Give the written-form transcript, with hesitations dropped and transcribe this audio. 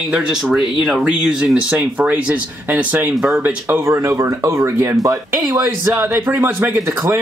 They're just, you know, reusing the same phrases and the same verbiage over and over and over again. But anyways, they pretty much make a